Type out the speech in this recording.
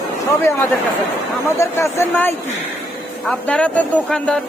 সবই আমাদের কাছে আছে। আমাদের কাছে নাই কি? আপনারা তো দোকানদার।